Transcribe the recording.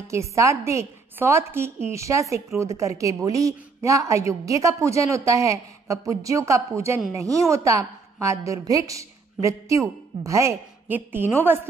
के साथ देख सौत की ईर्ष्या से क्रोध करके बोली, जहाँ अयोग्य का पूजन होता है वह पूज्यों का पूजन नहीं होता। वहाँ दुर्भिक्ष, मृत्यु, भय ये तीनों वस्तु।